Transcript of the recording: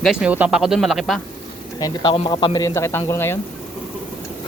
Guys, may utang pa ako doon, malaki pa. Kaya hindi pa ako makapamerienda kay Tanggol ngayon.